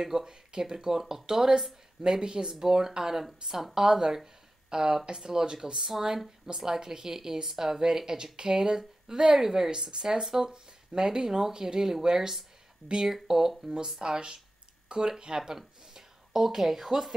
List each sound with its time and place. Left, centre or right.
0.0 s a woman's voice: centre